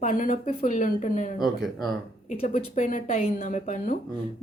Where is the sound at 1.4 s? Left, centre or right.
Centre.